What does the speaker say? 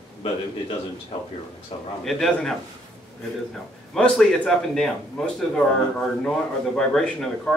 But it doesn't help your accelerometer. It doesn't help. It doesn't help. Mostly it's up and down. Most of our the vibration of the car.